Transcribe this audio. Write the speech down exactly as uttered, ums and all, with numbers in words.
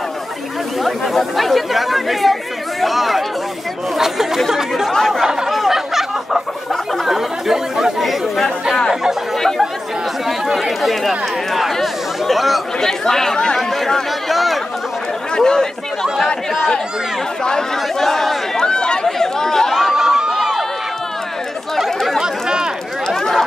You guys are missing some spots. Do it with the Stand up. What up? Not done. Not done. Not done.